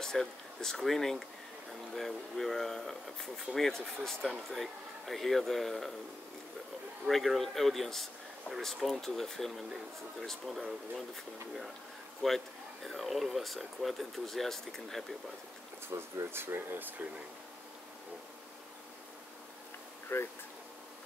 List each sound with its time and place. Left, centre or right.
0.0 s speech: centre
7.1 s speech: centre
12.2 s speech: centre
15.9 s speech: right
16.3 s speech: right
20.1 s speech: left